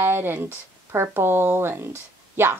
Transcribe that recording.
and purple and yeah.